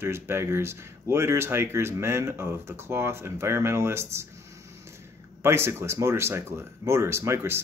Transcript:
Beggars, loiterers, hikers, men of the cloth, environmentalists, bicyclists, motorists,